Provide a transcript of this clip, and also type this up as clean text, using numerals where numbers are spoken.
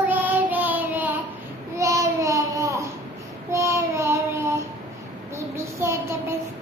Baby said.